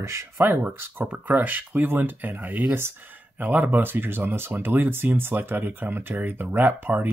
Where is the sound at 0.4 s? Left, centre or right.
Right.